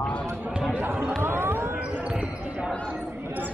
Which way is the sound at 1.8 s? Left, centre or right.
Right.